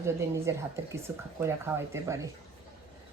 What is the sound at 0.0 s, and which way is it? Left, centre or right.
Speech, centre.